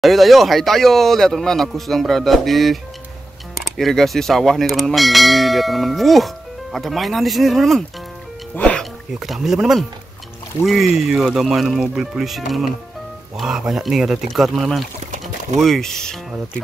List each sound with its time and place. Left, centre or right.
0.0 s speech: centre
8.5 s music: centre
9.1 s speech: centre